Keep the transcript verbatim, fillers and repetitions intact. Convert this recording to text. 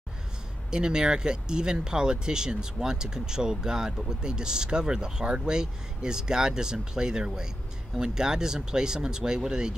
In America, even politicians want to control God, but what they discover the hard way is God doesn't play their way. And when God doesn't play someone's way, what do they do?